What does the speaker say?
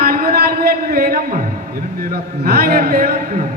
4 4 8 వేలమ్మా. 8,000 వస్తుంది. 8,000 వస్తుంది.